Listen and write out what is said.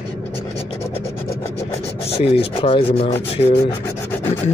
See these prize amounts here.